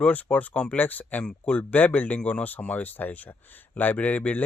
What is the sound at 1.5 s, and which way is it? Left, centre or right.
Speech, left.